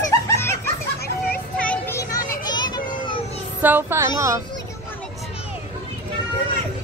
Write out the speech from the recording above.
This is my first time being on an animal. So fun, huh? I usually go on a chair.